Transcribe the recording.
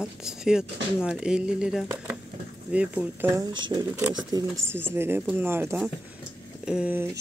Fiyatı bunlar 50 lira. Ve burada şöyle göstereyim sizlere. Bunlar da